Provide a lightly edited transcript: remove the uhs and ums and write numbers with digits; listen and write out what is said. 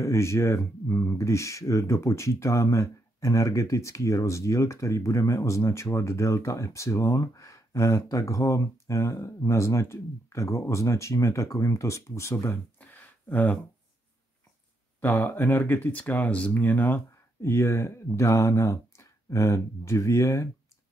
Že když dopočítáme energetický rozdíl, který budeme označovat delta epsilon, tak ho označíme takovýmto způsobem. Ta energetická změna je dána 2.